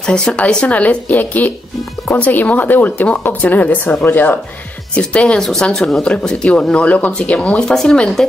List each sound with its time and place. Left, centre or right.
0.0 s speech: centre
4.9 s speech: centre